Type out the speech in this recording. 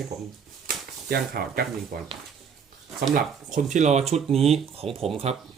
ผม แจ้งข่าวแป๊บหนึ่งก่อน สำหรับคนที่รอชุดนี้ของผมครับ